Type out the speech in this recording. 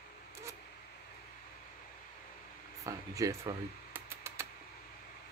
Thank you, Jethro.